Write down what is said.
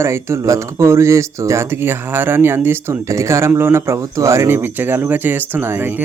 రైతులు బతుకుపోరు చేస్తూ జాతికి ఆహారాన్ని అందిస్తుంటే అధికారంలో ఉన్న ప్రభుత్వం వారిని బిచ్చగాళ్ళుగా చేస్తున్నాయి.